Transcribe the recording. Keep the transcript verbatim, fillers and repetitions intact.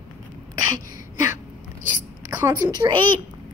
Okay, now just concentrate.